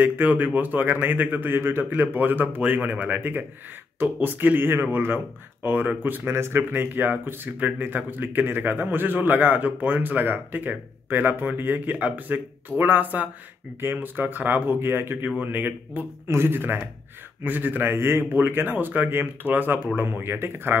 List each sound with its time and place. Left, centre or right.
0.0 s speech: right